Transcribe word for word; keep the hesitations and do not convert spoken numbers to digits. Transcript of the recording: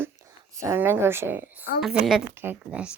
Sonra görüşürüz. Hazırladık arkadaşlar.